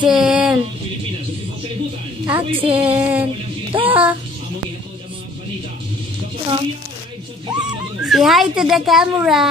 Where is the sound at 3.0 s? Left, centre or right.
Centre.